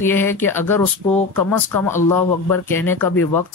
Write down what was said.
यह है कि अगर उसको कम अज़ कम अल्लाहु अकबर कहने का भी वक्त।